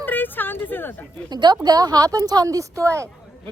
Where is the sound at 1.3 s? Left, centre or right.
Centre.